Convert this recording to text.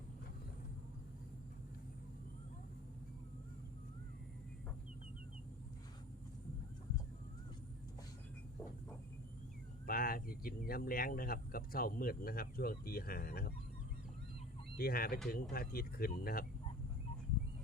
ปลาที่กินยามแลงนะครับ กับเช้ามืดนะครับ ช่วงตี 5 นะครับ ตี 5 ไปถึงพระอาทิตย์ขึ้นนะครับ